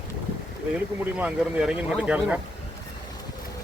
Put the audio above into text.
இதை இழுக்க முடியுமா அங்கேருந்து இறங்கின்னு மட்டும் கேளுங்க.